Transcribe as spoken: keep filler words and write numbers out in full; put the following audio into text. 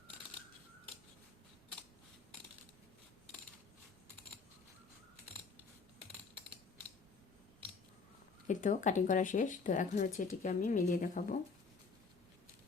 এই তো কাটিং করা শেষ। তো এখন হচ্ছে এটিকে আমি মিলিয়ে দেখাবো।